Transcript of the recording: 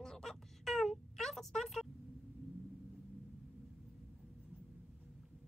There, but I have such bad.